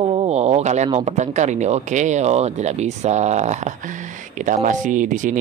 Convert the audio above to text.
Oh, kalian mau bertengkar ini. Oke, oh tidak bisa. Kita masih di sini.